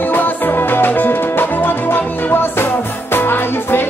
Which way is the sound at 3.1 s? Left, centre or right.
Left.